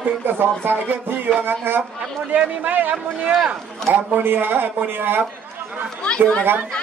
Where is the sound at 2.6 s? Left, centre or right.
Right.